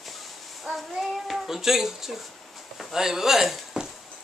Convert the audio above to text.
Un chingo, un chingo. Ay, bebé.